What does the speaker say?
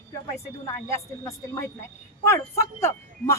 किंवा पैसे देऊन आणले असतील नसतील माहीत नाही, पण फक्त.